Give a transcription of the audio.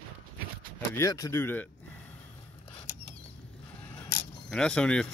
I've yet to do that. And that's only a